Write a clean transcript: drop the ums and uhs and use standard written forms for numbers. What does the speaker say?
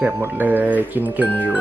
กือบหมดเลย กินเก่งอยู่